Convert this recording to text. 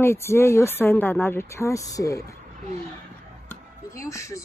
的鸡又生在那就天气。嗯，已经有十。